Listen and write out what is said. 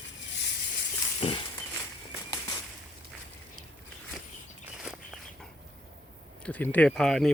กฐินเทพานี่